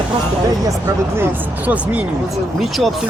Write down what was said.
Просто де є справедливість? Що змінюється? Нічого абсолютно.